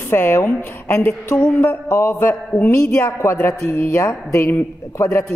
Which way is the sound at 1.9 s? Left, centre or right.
Left.